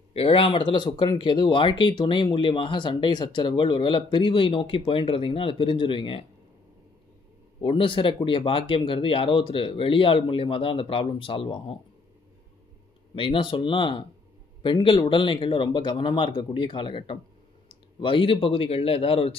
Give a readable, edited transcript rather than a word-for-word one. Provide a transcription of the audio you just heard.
ஏழாம் இடத்துல சுக்கிரன் கேது. வாழ்க்கை துணை மூலியமாக சண்டை சச்சரவுகள். ஒருவேளை பிரிவை நோக்கி போயின்றதீங்கன்னா அதை பிரிஞ்சிருவீங்க. ஒன்று சேரக்கூடிய பாக்கியங்கிறது யாரோ ஒருத்தர் வெளியாள் மூலியமாக தான் அந்த ப்ராப்ளம் சால்வ் ஆகும். மெயினாக சொன்னால் பெண்கள் உடல்நிலைகளில் ரொம்ப கவனமாக இருக்கக்கூடிய காலகட்டம். வயிறு பகுதிகளில் ஏதாவது ஒரு